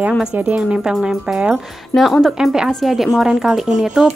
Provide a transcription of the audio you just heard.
Masih ada yang nempel-nempel. Nah, untuk MPASI Adik Moren kali ini tuh